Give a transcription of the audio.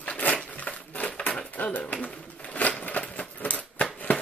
My other one.